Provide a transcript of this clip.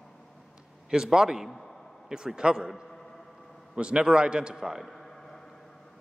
His body, if recovered, was never identified.